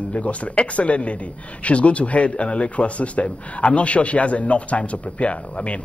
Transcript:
Lagos State. Excellent lady. She's going to head an electoral system. I'm not sure she has enough time to prepare. I mean,